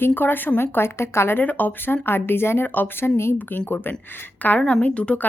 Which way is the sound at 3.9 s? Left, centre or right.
Left.